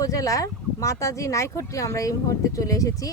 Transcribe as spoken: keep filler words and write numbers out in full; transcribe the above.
উপজেলার মাতাজি নাইখট্টি আমরা এই মুহূর্তে চলে এসেছি।